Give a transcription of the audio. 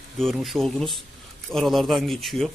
Görmüş olduğunuz şu aralardan geçiyor.